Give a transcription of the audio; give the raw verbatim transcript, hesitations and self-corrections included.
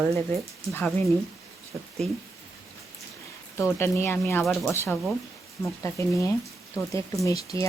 দেবে ভাবিনি সত্যি। তো ওটা নিয়ে আমি আবার বসাবো মুখটাকে নিয়ে। তো ওতে একটু মিষ্টি।